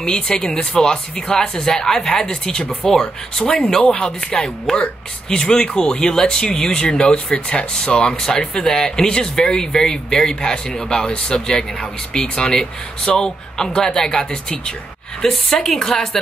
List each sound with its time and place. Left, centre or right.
0.0 s speech: centre